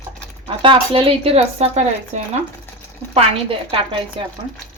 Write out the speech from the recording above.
आता आपल्याला इथे रस्सा करायचा आहे ना, पाणी टाकायचं आहे आपण.